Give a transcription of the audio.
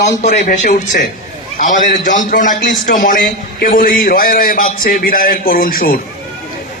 অন্তরে ভেসে উঠছে। আমাদের যন্ত্রণাক্লিষ্ট মনে কেবলই রয়ে রয়ে বাজছে বিদায়ের করুণ সুর।